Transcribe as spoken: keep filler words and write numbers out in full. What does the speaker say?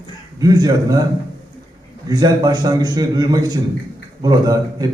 Düzce adına güzel başlangıçları duyurmak için burada hep.